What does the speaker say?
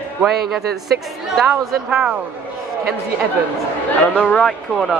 Weighing at 6,000 pounds, Kenzie Evans. And on the right corner,